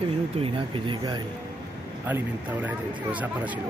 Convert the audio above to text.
Minutos y nada que llega el alimentador a 72 para Siloé.